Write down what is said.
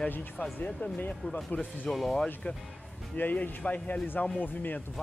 A gente fazer também a curvatura fisiológica e aí a gente vai realizar um movimento.